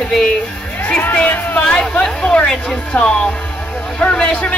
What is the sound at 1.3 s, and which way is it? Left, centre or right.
Speech, left.